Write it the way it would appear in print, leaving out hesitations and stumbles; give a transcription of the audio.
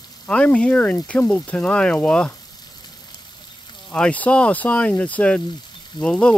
I'm here in Kimballton, Iowa. I saw a sign that said the Little